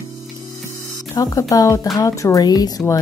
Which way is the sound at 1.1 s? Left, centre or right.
Left.